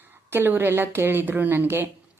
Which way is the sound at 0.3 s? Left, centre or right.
Right.